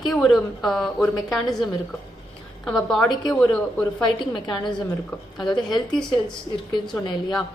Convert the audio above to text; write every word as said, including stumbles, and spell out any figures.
ஒரு ஒரு மெக்கானிசம் இருக்குது. நம்ம பாடிக்கே ஒரு ஒரு ஃபைட்டிங் மெக்கானிசம் இருக்கும். அதாவது ஹெல்த்தி செல்ஸ் இருக்குன்னு சொன்னேன் இல்லையா?